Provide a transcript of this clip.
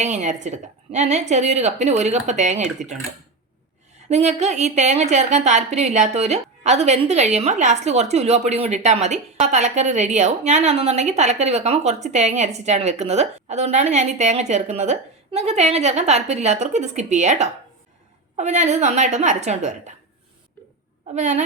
തേങ്ങ ഞാൻ അരച്ചെടുക്കാം. ഞാൻ ചെറിയൊരു കപ്പിന് 1 കപ്പ് തേങ്ങ എടുത്തിട്ടുണ്ട്. നിങ്ങൾക്ക് ഈ തേങ്ങ ചേർക്കാൻ താല്പര്യമില്ലാത്തവർ അത് വെന്ത് കഴിയുമ്പോൾ ലാസ്റ്റിൽ കുറച്ച് ഉലുവപ്പൊടിയും കൂടി ഇട്ടാൽ മതി. ആ തലക്കറി റെഡിയാവും. ഞാനാണെന്നുണ്ടെങ്കിൽ തലക്കറി വെക്കുമ്പോൾ കുറച്ച് തേങ്ങ അരച്ചിട്ടാണ് വെക്കുന്നത്. അതുകൊണ്ടാണ് ഞാൻ ഈ തേങ്ങ ചേർക്കുന്നത്. നിങ്ങൾക്ക് തേങ്ങ ചേർക്കാൻ താല്പര്യമില്ലാത്തവർക്ക് ഇത് സ്കിപ്പ് ചെയ്യാം കേട്ടോ. അപ്പോൾ ഞാനിത് നന്നായിട്ടൊന്ന് അരച്ചുകൊണ്ട് വരട്ടെ. അപ്പോൾ ഞാൻ